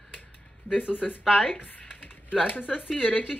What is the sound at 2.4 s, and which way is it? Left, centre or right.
Speech, left.